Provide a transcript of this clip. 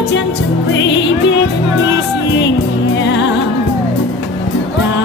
将成为别人的新娘。